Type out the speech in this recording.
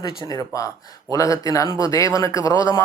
சொன்னிருப்பான். உலகத்தின் அன்பு தேவனுக்கு விரோதமாக.